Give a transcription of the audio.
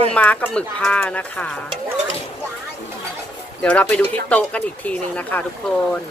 ม้ากับหมึกผ้านะคะ เดี๋ยวเราไปดูที่โต๊ะกันอีกทีนึงนะคะทุกคน